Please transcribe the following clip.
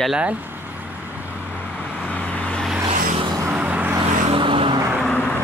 Jalan.